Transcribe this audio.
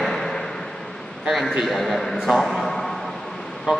Các anh chị ở gần xóm có.